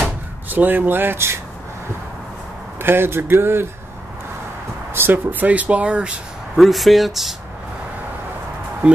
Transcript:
Slam latch. Pads are good. Separate face bars, roof fence.